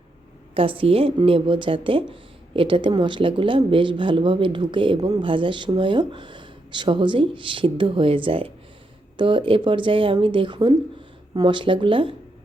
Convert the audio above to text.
কাচিয়ে নেব, যাতে এটাতে মশলাগুলা বেশ ভালোভাবে ঢুকে এবং ভাজার সময়ও সহজেই সিদ্ধ হয়ে যায়। তো এ পর্যায়ে আমি দেখুন মশলাগুলা।